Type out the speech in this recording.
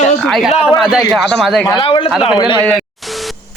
ऐका, आता माझा ऐका, आता माझा ऐका. मला आवडलं, तुला आता सगळ्यांना आवडलं.